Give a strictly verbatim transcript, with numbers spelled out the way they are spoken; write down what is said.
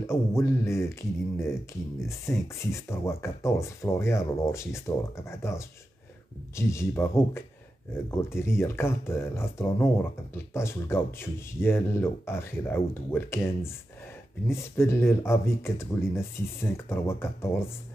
الأول كاينين كاين خمسة ستة ثلاثة أربعة أربعة فلوريال والأورشيسترو رقم حداش، جي جي باغوك غولتيريا ال quatre، الاسترونو رقم ثلاثة عشر، والكاوتشو جيال، واخر عود هو ال quinze. بالنسبة للافيك كتقول لنا ستة خمسة ثلاثة أربعة.